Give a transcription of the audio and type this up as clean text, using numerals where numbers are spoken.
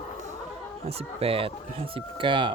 58 59.